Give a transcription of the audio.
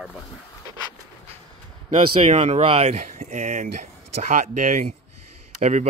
Now, say you're on a ride and it's a hot day. Everybody.